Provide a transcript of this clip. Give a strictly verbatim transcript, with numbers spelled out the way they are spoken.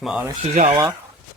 Ona siedziała.